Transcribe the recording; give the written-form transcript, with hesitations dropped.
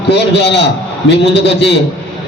Court ద్వారా మీ ముందుకు వచ్చి.